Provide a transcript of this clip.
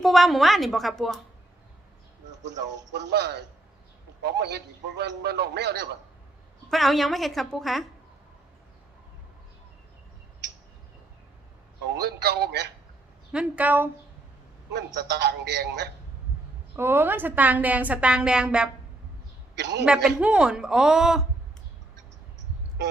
ปู่ว่าหมู่บ้านนี่บ่ค่ะปู่ เออ เพิ่นเอา เพิ่นมา ของมาเฮ็ดอีก บ่แม่นมาน้องแมวเด้บัด เพิ่นเอาหยังมาเฮ็ดค่ะปู่คะ เอาเงินเก่าแหม เงินเก่า เงินสตางค์แดงแหม โอ้ เงินสตางค์แดง สตางค์แดงแบบ เป็นหู แบบเป็นหู โอ้